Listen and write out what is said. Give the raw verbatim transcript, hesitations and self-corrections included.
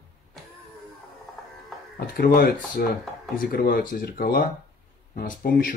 Открываются и закрываются зеркала с помощью